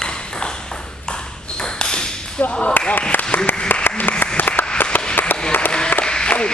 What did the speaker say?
Ja.